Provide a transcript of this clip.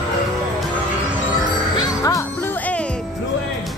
Ah, blue egg. Blue egg.